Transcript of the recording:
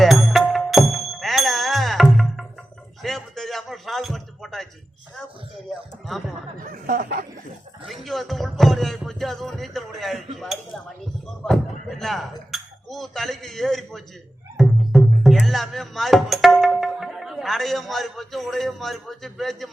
மேல ஷேப்பு தெரியாம ஷால் மடிச்சு போட்டாச்சு. ஆமா, லுங்கி வந்து உள்பாவடை ஆகி போச்சு, அதுவும் நீச்சல் உடை ஆயிடுச்சு. என்ன பூ தலைக்கு ஏறி போச்சு, எல்லாமே மாறி போச்சு, நடையும் மாறி போச்சு, உடையும் மாறி போச்சு, பேச்சு.